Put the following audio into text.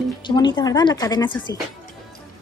Qué bonita, ¿verdad? La cadena es así.